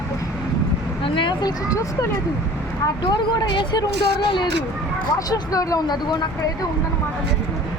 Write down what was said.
నేను అసలు చూసుకోలేదు. ఆ డోర్ కూడా ఏసీ రూమ్ డోర్లో లేదు, వాష్రూమ్స్ డోర్లో ఉంది. అదిగోండి అక్కడైతే ఉందన్నమాట.